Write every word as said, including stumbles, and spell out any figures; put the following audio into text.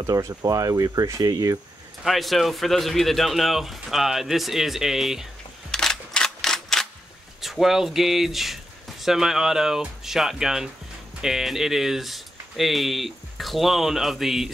Outdoor Supply. We appreciate you. All right, so for those of you that don't know, uh, this is a twelve gauge semi-auto shotgun, and it is a clone of the